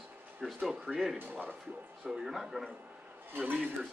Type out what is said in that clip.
You're still creating a lot of fuel. So you're not going to relieve yourself.